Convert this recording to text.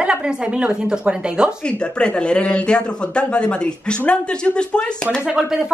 En la prensa de 1942. Interpreta Lerel en el Teatro Fontalba de Madrid. Es un antes y un después. Con ese golpe de